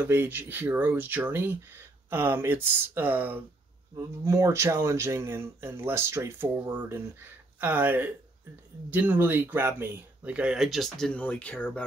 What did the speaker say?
Of age hero's journey. It's more challenging and less straightforward, and didn't really grab me. Like I just didn't really care about.